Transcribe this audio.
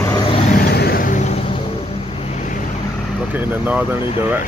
Looking in the northerly direction.